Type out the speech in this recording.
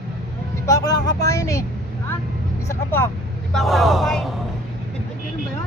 Di pa ako nakakapain eh. Ha? Isa ka pa. Di pa ako nakakapain. Ay, ganun ba yun?